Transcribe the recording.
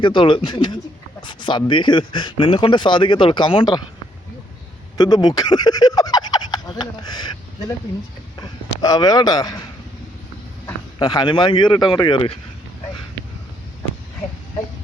സാധിക്കത്തുള്ളൂ. സദ്യ നിന്നെ കൊണ്ട് സാധിക്കത്തുള്ളൂ. കമോണ്ട്രാ, ഇത് ബുക്ക്. അതല്ലടാ, ഇതെല്ലാം പിഞ്ച്. ആ വേട്ടാ, ഹനുമാൻ ഗിയർ ഇട്ട് അങ്ങോട്ട് കയറി.